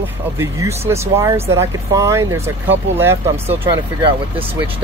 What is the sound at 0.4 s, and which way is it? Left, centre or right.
Speech, centre.